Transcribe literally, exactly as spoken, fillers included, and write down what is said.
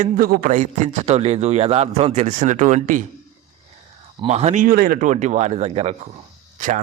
ఎందుకు ప్రయత్నించటం లేదు? యథార్థం తెలిసినటువంటి మహనీయులైనటువంటి వారి దగ్గరకు.